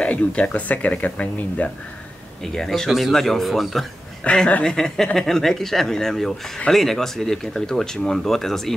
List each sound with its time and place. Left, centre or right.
0.0 s speech: left
2.4 s speech: centre
4.2 s speech: left
4.6 s speech: centre